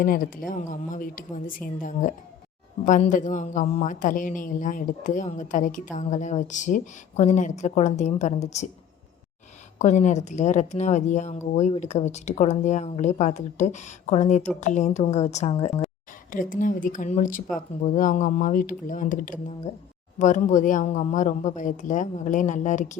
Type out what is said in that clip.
நேரத்தில் அவங்க அம்மா வீட்டுக்கு வந்து சேர்ந்தாங்க. வந்ததும் அவங்க அம்மா தலையணையெல்லாம் எடுத்து அவங்க தலைக்கு தாங்கலாக வச்சு கொஞ்ச நேரத்தில் குழந்தையும் பிறந்துச்சு. கொஞ்ச நேரத்தில் ரத்னாவதியை அவங்க ஓய்வெடுக்க வச்சுட்டு குழந்தைய அவங்களே பார்த்துக்கிட்டு குழந்தைய தொட்டிலையும் தூங்க வச்சாங்க. ரத்னாவதி கண் முழிச்சு பார்க்கும்போது அவங்க அம்மா வீட்டுக்குள்ளே வந்துக்கிட்டு இருந்தாங்க. வரும்போதே அவங்க அம்மா ரொம்ப பயத்தில், மகளே நல்லா இருக்கியா?